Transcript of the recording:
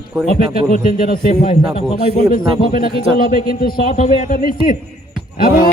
অপেক্ষা করছেন যেন সেভ হয়। সেটা সময় বলবে সেভ হবে নাকি গোল হবে, কিন্তু শট হবে এটা নিশ্চিত। এবং